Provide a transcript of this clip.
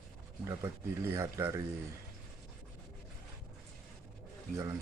Dapat dilihat dari jalan.